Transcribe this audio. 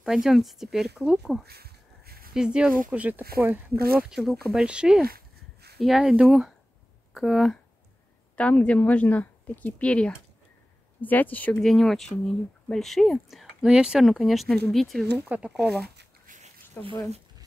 Пойдемте теперь к луку. Везде лук уже такой, головки лука большие. Я иду к там, где можно такие перья взять еще, где не очень они большие. Но я все равно, конечно, любитель лука такого, чтобы